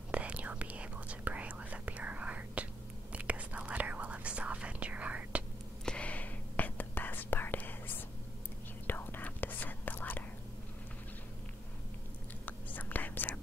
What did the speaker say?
Then you'll be able to pray with a pure heart because the letter will have softened your heart. And the best part is, you don't have to send the letter. Sometimes our